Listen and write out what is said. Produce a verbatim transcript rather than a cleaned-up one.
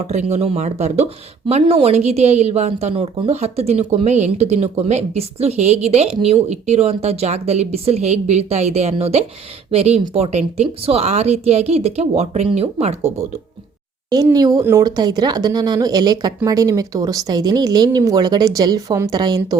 ವಾಟ್ರಿಂಗನ್ನು ಮಾಡಬಾರ್ದು. ಮಣ್ಣು ಒಣಗಿದೆಯಾ ಇಲ್ವಾ ಅಂತ ನೋಡಿಕೊಂಡು ಹತ್ತು ದಿನಕ್ಕೊಮ್ಮೆ, ಎಂಟು ದಿನಕ್ಕೊಮ್ಮೆ ಬಿಸಿಲು ಹೇಗಿದೆ, ನೀವು ಇಟ್ಟಿರುವಂಥ ಜಾಗದಲ್ಲಿ ಬಿಸಿಲು ಹೇಗೆ ಬೀಳ್ತಾ ಇದೆ ಅನ್ನೋದೇ very important thing. So ಆ ರೀತಿಯಾಗಿ ಇದಕ್ಕೆ ವಾಟ್ರಿಂಗ್ ನೀವು ಮಾಡ್ಕೋಬೋದು. ಏನು ನೀವು ನೋಡ್ತಾ ಇದ್ದೀರಾ, ಅದನ್ನು ನಾನು ಎಲೆ ಕಟ್ ಮಾಡಿ ನಿಮಗೆ ತೋರಿಸ್ತಾ ಇದ್ದೀನಿ. ಇಲ್ಲೇನು ನಿಮ್ಗೆ ಒಳಗಡೆ ಜೆಲ್ ಫಾರ್ಮ್ ಥರ ಏನು.